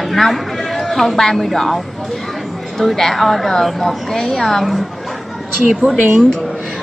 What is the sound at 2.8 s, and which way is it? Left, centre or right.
Speech, centre.